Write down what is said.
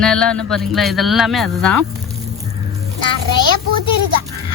எல்லாம் என்ன பாருங்களா, இதெல்லாமே அதுதான். நிறைய பூத்து இருக்கு.